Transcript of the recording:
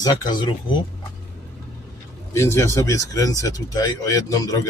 Zakaz ruchu, więc ja sobie skręcę tutaj o jedną drogę.